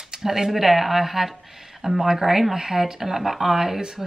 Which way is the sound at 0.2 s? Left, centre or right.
Centre.